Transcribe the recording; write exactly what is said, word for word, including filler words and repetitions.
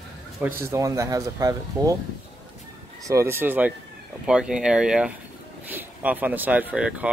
Which is the one that has a private pool. So this is like a parking area off on the side for your car.